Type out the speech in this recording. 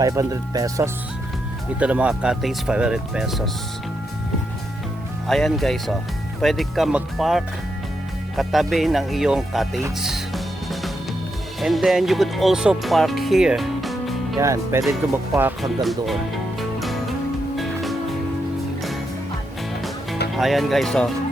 500 pesos. Ito na mga cottage, 500 pesos. Ayan guys, oh. Pwede ka mag-park katabi ng iyong cottage. And then you could also park here. Yan, pwede dito mag-park hanggang doon. Ayan guys, oh.